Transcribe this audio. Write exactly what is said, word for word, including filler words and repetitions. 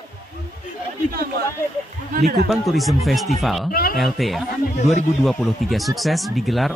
Likupang Tourism Festival, L T F, dua ribu dua puluh tiga sukses digelar.